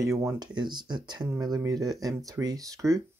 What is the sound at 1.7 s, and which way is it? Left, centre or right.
Speech, right.